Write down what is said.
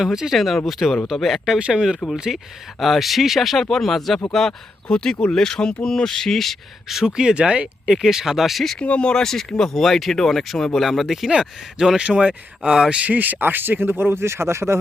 হয়েছে সেটা কিন্তু আমরা বুঝতে পারবো। তবে একটা বিষয় আমি ওদেরকে বলছি, শীষ আসার পর মাজরা পোকা ক্ষতি করলে সম্পূর্ণ শীষ শুকিয়ে যায়। একে সাদা শীষ কিংবা মরা শীষ কিংবা হোয়াইট হেডও অনেক সময় বলে। আমরা দেখি না যে অনেক সময় শীষ আসছে কিন্তু পরবর্তীতে সাদা সাদা।